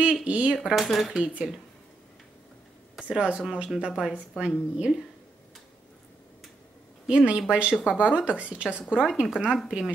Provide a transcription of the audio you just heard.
И разрыхлитель. Сразу можно добавить ваниль. И на небольших оборотах сейчас аккуратненько надо перемешать.